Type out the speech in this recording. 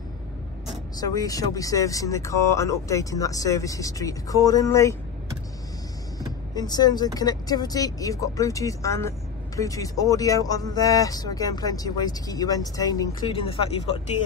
So we shall be servicing the car and updating that service history accordingly. In terms of connectivity, you've got Bluetooth and Bluetooth audio on there. So again, plenty of ways to keep you entertained, including the fact you've got